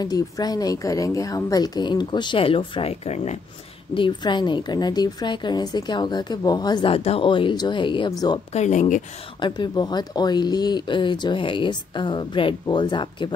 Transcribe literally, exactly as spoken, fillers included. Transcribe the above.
Deep fry नहीं करेंगे हम, बल्कि इनको शैलो फ्राई करना है, डीप फ्राई नहीं करना। डीप फ्राई करने से क्या होगा कि बहुत ज़्यादा ऑयल जो है ये अब्जॉर्ब कर लेंगे और फिर बहुत ऑयली जो है ये ब्रेड बॉल्स आपके।